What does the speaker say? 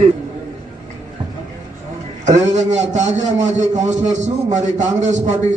అదేవిధంగా తాజా మాజీ కౌన్సిలర్స్ మరి కాంగ్రెస్ పార్టీ.